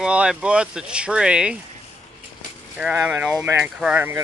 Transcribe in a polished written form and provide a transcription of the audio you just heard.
Well, I bought the tree. Here I am, an old man crying. I'm going